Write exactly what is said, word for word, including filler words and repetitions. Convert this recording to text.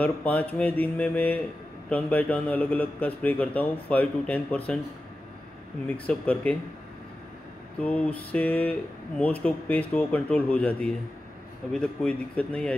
हर पाँचवें दिन में मैं turn by turn अलग अलग का स्प्रे करता हूँ, five to ten percent mix up करके, तो उससे most of paste वो कंट्रोल हो जाती है। अभी तक कोई दिक्कत नहीं आई।